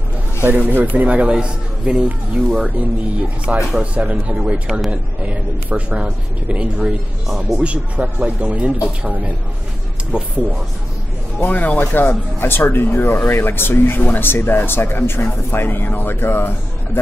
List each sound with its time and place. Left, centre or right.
0.4 s a man's voice: right
4.4 s a man's voice: centre
5.2 s a man's voice: centre
11.3 s speech: left